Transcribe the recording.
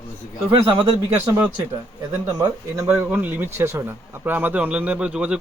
তো ফ্রেন্ডস, আমাদের বিকাশ নাম্বার হচ্ছে এটা, এজেন্ট নাম্বার। এই নাম্বারে কখনো লিমিট শেষ হয় না। আপনারা আমাদের অনলাইন নাম্বারে যোগাযোগ।